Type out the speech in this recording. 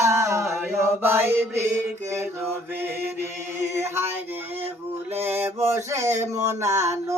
By বৃক্ষে জপে রে। হায় রে ফুলে বসে মনানো।